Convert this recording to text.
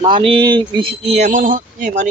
মানে বৃষ্টি এমন হচ্ছে, মানে।